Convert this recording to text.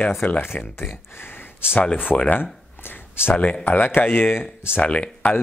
Hace la gente? Sale fuera, sale a la calle, sale al